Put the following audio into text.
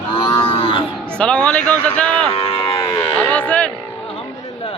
সালাম আলাইকুম চাচা, ভালো আছেন? আলহামদুলিল্লাহ।